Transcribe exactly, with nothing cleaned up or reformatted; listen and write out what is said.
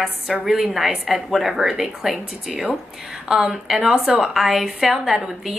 Are really nice at whatever they claim to do. Um, and also I found that with these